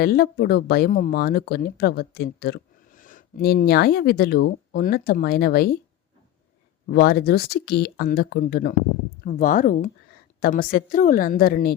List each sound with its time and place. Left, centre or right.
0.0 s speech: left
6.9 s speech: left